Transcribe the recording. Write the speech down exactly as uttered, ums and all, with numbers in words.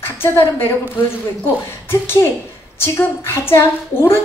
각자 다른 매력을 보여주고 있고 특히 지금 가장 오른.